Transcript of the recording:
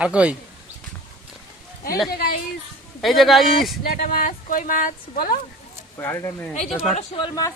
আর কই? এই যে গাইস, এই যে গাইস, ল্যাটা মাছ, কই মাছ বলো। এই যে বড় শোল মাছ।